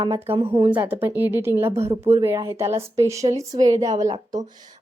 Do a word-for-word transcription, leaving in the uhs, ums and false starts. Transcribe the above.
कामात काम होऊन जातं, पण एडिटिंगला भरपूर वेळ आहे, त्याला स्पेशलीच वेळ द्यावा लागतो.